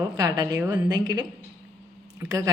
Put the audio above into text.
കടലയോ എന്തെങ്കിലും ഒക്കെ.